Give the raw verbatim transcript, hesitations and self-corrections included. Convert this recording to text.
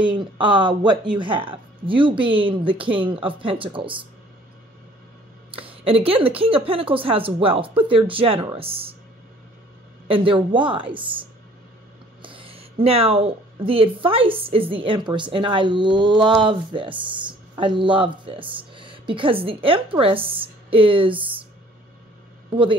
Uh, what you have, you being the King of Pentacles. And again, the King of Pentacles has wealth, but they're generous and they're wise. Now, the advice is the Empress, and I love this. I love this because the Empress is, well, the